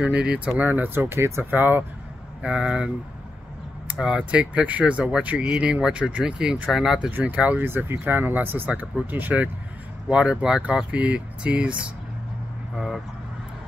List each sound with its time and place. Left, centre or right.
0.0 s speech: centre
0.6 s speech: right
1.5 s speech: right
2.4 s speech: centre
3.8 s a sound: right
4.3 s speech: right
7.1 s speech: right
7.6 s speech: right
10.0 s speech: centre
12.7 s speech: centre